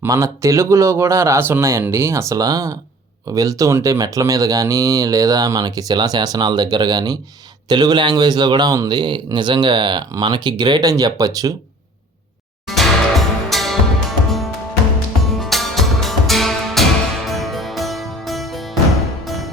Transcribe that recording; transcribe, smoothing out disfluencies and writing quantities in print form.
మన తెలుగులో కూడా రాసి ఉన్నాయండి. అసలు వెళ్తూ ఉంటే మెట్ల మీద కానీ లేదా మనకి శిలాశాసనాల దగ్గర కానీ తెలుగు లాంగ్వేజ్లో కూడా ఉంది. నిజంగా మనకి గ్రేట్ అని చెప్పచ్చు.